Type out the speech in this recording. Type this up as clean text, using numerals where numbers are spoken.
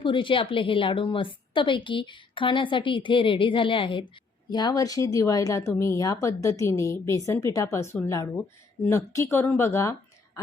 पुरीचे आपले हे लाडू मस्तपैकी खाण्यासाठी इथे रेडी झाले आहेत. यावर्षी दिवाळीला तुम्ही या पद्धतीने बेसन पिठापासून लाडू नक्की करून बघा.